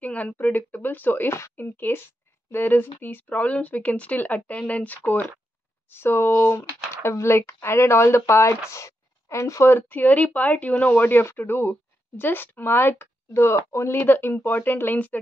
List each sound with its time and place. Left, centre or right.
0.0 s a sound: left
0.4 s speech: left
13.9 s speech: left